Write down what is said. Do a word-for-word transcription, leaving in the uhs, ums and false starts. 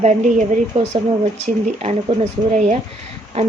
బండి ఎవరి కోసమో వచ్చింది అనుకున్న సూరయ్య.